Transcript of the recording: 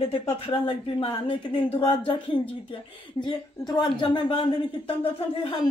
ते पत्थरां लगी पी मारने। एक दिन दरवाजा खींची दिया, जे दरवाजा मैं बंद नहीं कीता होंदा था ते।